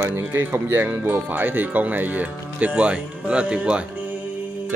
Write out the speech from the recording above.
Những cái không gian vừa phải thì con này tuyệt vời, rất là tuyệt vời.